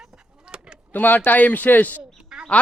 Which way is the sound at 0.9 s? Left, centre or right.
Left.